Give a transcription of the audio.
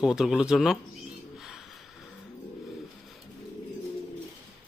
কবুতরগুলোর জন্য।